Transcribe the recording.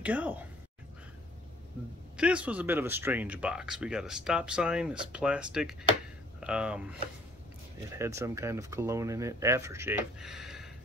Go. This was a bit of a strange box. We got a stop sign, it's plastic. It had some kind of cologne in it, aftershave.